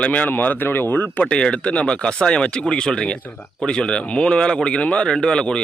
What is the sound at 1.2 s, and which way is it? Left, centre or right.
Speech, centre.